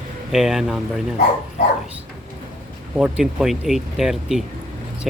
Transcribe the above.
Ayan number niya. Ayan, guys. 14.830.